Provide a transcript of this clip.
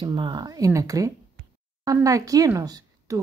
Οι νεκροί. Ανακοίνωση του.